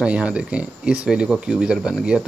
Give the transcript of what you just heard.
यहाँ देखें इस वैल्यू का क्यूब इधर बन गया।